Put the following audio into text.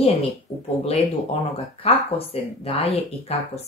Ni u pogledu onoga kako se daje i kako se